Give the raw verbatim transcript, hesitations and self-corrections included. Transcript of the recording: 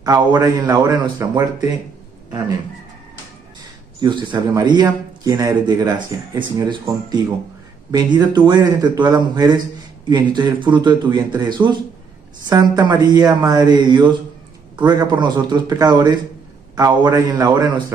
ahora y en la hora de nuestra muerte. Amén. Dios te salve María, llena eres de gracia, el Señor es contigo. Bendita tú eres entre todas las mujeres, y bendito es el fruto de tu vientre Jesús. Santa María, Madre de Dios, ruega por nosotros pecadores, ahora y en la hora de nuestra